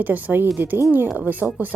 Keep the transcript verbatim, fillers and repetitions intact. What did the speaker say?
В своїй дитині високу.